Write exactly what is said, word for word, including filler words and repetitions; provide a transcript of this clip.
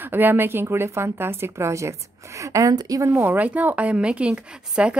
We are making really fantastic projects. And even more, right now I am making second.